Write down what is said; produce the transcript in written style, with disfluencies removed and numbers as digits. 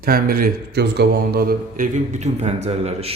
Təmiri göz qabağındadır. Evin bütün pəncərələri.